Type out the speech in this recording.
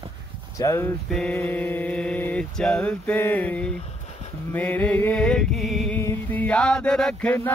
चलते चलते मेरे ये गीत याद रखना।